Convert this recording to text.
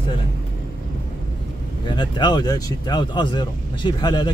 مثلا يعني تعاود هادشي، تعاود à zéro، ماشي بحال هذاك.